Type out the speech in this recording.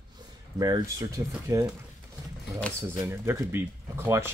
Marriage certificate. What else is in here? There could be a collection.